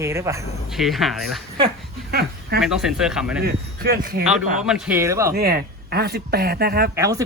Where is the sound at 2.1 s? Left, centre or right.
Right.